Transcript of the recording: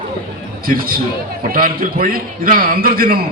തിരിച്ച് കൊട്ടാരത്തിൽ പോയി. ഇതാ അന്തർജനം.